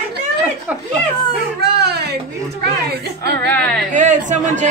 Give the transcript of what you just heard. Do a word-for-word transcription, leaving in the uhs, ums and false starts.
Yes! All right, we tried. All right. Good. Someone.